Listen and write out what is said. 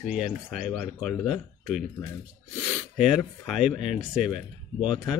3 and 5 are called the twin primes. Here 5 and 7 both are